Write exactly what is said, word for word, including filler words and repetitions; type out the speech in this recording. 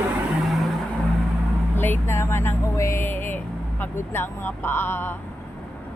Late na naman ang uwi. Pagod na ang mga paa.